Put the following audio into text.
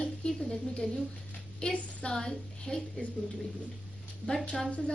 की, तो let me tell you, इस साल health is going to be good, but chances